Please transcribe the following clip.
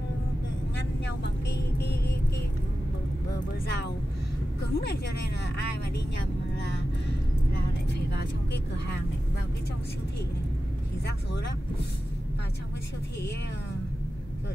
Ngăn nhau bằng cái bờ rào cứng này, cho nên là ai mà đi nhầm là lại phải vào trong cái cửa hàng này, vào cái trong siêu thị này thì rắc rối lắm. Vào trong cái siêu thị ấy, rồi.